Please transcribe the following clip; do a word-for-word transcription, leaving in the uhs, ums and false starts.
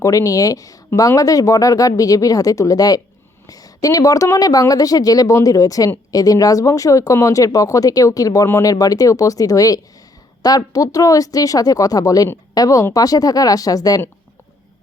করে নিয়ে Bangladesh border guard বিজেপির হাতে তুলে দেয়। তিনি বর্তমানে বাংলাদেশের জেলে বন্দী রয়েছেন। এদিন রাজবংশী ঐক্য মঞ্চের পক্ষ থেকে উকিল বর্মনের বাড়িতে উপস্থিত হয়ে তার পুত্র ও স্ত্রীর সাথে কথা বলেন এবং পাশে থাকার আশ্বাস দেন।